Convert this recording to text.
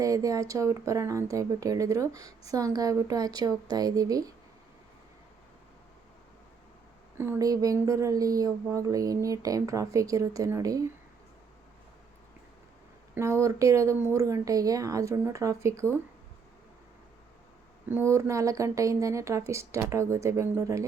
ಇದೆ, ಆಚೆ ಹೋಗ್ಬಿಟ್ಟು ಬರೋಣ ಅಂತ ಹೇಳ್ಬಿಟ್ಟು ಹೇಳಿದ್ರು. ಸೊ ಹಂಗಾಗ್ಬಿಟ್ಟು ಆಚೆ ಹೋಗ್ತಾ ಇದ್ದೀವಿ. ನೋಡಿ, ಬೆಂಗಳೂರಲ್ಲಿ ಯಾವಾಗಲೂ any time traffic ಇರುತ್ತೆ ನೋಡಿ. ನಾವು ಹೊರಟಿರೋದು 3 ಗಂಟೆಗೆ, ಆದ್ರೂ ಟ್ರಾಫಿಕ್ಕು 3-4 ಗಂಟೆಯಿಂದನೇ ಟ್ರಾಫಿಕ್ ಸ್ಟಾರ್ಟ್ ಆಗುತ್ತೆ ಬೆಂಗಳೂರಲ್ಲಿ.